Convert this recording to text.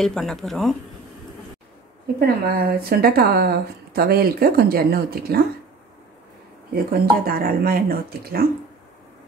பண்ண போகிறோம். இப்போ நம்ம சுண்டைக்காய் துவையலுக்கு கொஞ்சம் எண்ணெய் ஊற்றிக்கலாம். இது கொஞ்சம் தாராளமாக எண்ணெய் ஊற்றிக்கலாம்.